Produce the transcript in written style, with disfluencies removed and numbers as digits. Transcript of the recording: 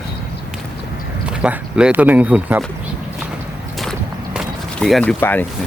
ไปเลยตัวหนึ่งคุณครับ อีกอันอยู่ป่านี่